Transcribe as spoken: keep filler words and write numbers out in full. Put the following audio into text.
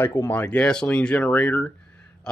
Cycle my gasoline generator.